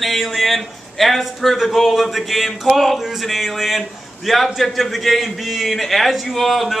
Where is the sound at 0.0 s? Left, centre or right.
Centre.